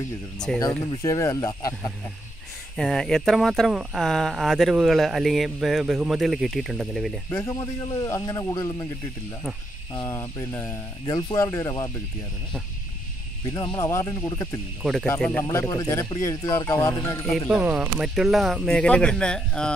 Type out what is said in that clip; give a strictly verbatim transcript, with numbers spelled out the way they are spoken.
ചെയ്തിട്ടുണ്ട്. നമുക്കതൊന്നും വിഷയമേ അല്ല. എത്രമാത്രം ആദരവുകൾ അല്ലെങ്കിൽ ബഹുമതികൾ കിട്ടിയിട്ടുണ്ട് നിലവിൽ? ബഹുമതികൾ അങ്ങനെ കൂടുതലൊന്നും കിട്ടിയിട്ടില്ല. പിന്നെ ഗൾഫുകാരുടെ ഒരു അവാർഡ് കിട്ടിയായിരുന്നു. പിന്നെ നമ്മൾ അവാർഡിന് കൊടുക്കത്തില്ല, കൊടുക്കത്തില്ല. നമ്മളെ പോലെ ജനപ്രിയ എഴുത്തുകാർക്ക് അവാർഡിനെ ഇപ്പം മറ്റുള്ള മേഖലകൾ പിന്നെ.